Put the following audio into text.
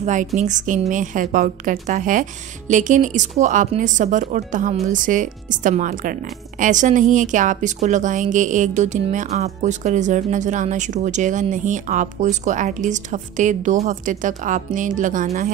Whitening skin में help out करता है, लेकिन इसको आपने सब्र और तहम्मुल से इस्तेमाल करना है। ऐसा नहीं है कि आप इसको लगाएंगे 1-2 दिन में आपको इसका रिज़ल्ट नज़र आना शुरू हो जाएगा, नहीं, आपको इसको एटलीस्ट हफ्ते 2 हफ्ते तक आपने लगाना है।